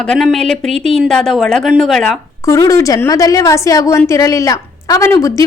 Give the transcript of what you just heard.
ಮಗನ ಮೇಲೆ ಪ್ರೀತಿಯಿಂದಾದ ಒಳಗಣ್ಣುಗಳ ಕುರುಡು ಜನ್ಮದಲ್ಲೇ ವಾಸಿಯಾಗುವಂತಿರಲಿಲ್ಲ. ಅವನು ಬುದ್ಧಿ.